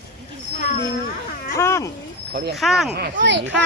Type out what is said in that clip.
ข้าง เขาเรียก ข้าง ห้าสี ข้